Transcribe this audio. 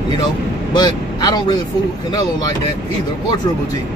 You know, but I don't really fool with Canelo like that either, or Triple G.